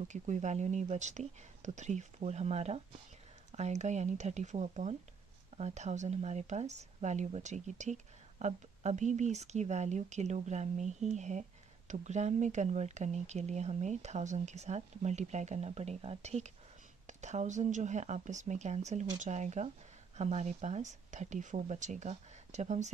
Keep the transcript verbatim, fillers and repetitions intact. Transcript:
की कोई वैल्यू नहीं बचती, तो थ्री फोर हमारा आएगा, यानी thirty four upon thousand हमारे पास वैल्यू बचेगी। ठीक, अब अभी भी इसकी वैल्यू किलोग्राम में ही है, तो ग्राम में कन्वर्ट करने के लिए हमें थाउजेंड के साथ मल्टीप्लाई करना पड़ेगा। ठीक, तो थाउजेंड जो है आपस में कैंसिल हो जाएगा, हमारे पास थर्टी फोर बचेगा। जब हम।